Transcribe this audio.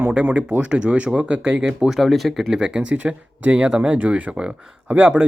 મોટે મોટી પોસ્ટ જોઈ શકો કે કઈ કઈ પોસ્ટ આવેલી છે, કેટલી વેકેન્સી છે, જે અહીંયા તમે જોઈ શકો છો. હવે આપણે.